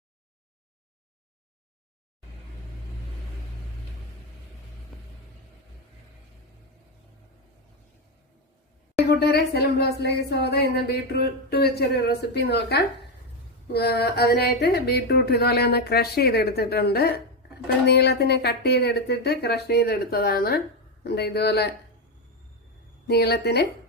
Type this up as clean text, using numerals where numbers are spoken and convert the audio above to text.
കൂട്ടുകാരെ, സെലം ബ്ലോസിലേക്ക് സ്വാഗതം. ഇന്ന് ബീട്രൂട്ട് വെച്ചൊരു റെസിപ്പി നോക്കാം. അതിനായിട്ട് ബീട്രൂട്ട് ഇതുപോലെ ഒന്ന് ക്രഷ് ചെയ്തെടുത്തിട്ടുണ്ട്. അപ്പം നീളത്തിന് കട്ട് ചെയ്തെടുത്തിട്ട് ക്രഷ് ചെയ്തെടുത്തതാണ്. ഇതുപോലെ നീളത്തിന്.